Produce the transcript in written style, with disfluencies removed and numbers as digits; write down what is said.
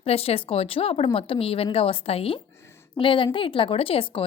Press చేసుకోవచ్చు. అప్పుడు మొత్తం ఈవెన్గా వస్తాయి. లేదంటే ఇట్లా కూడా చేసుకోవచ్చు.